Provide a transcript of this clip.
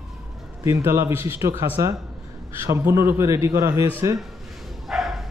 তিনতলা বিশিষ্ট খাঁচা সম্পূর্ণরূপে রেডি করা হয়েছে।